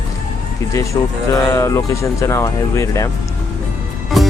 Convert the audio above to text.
की जे शूटचं लोकेशनचं नाव आहे वीर डॅम.